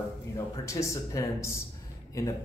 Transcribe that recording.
You know, participants in a